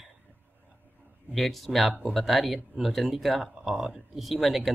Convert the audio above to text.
Dates में आपको बता रही है नौचंदी का, और इसी महीने के।